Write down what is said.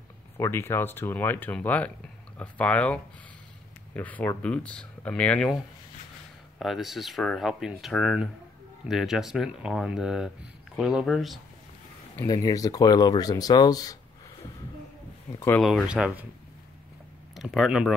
4 decals, 2 in white, 2 in black, a file, your 4 boots, a manual. This is for helping turn the adjustment on the coilovers. And then here's the coilovers themselves. The coilovers have a part number.